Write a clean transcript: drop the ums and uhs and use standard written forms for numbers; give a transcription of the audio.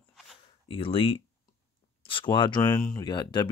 Elite Squadron. We got